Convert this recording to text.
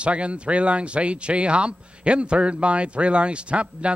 Second, 3 lengths, H.E. Hump. In third by 3 lengths, Tap Down.